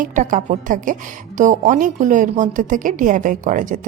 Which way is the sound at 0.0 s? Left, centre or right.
Right.